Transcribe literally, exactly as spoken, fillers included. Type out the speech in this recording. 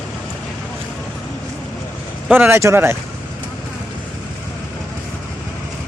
รถอะไรชนอะไร